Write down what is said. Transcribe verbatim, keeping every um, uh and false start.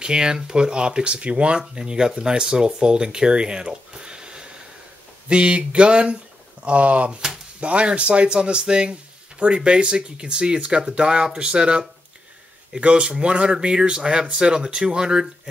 Can put optics if you want, and you got the nice little folding carry handle. The gun, um, the iron sights on this thing, pretty basic. You can see it's got the diopter set up. It goes from one hundred meters. I have it set on the two hundred.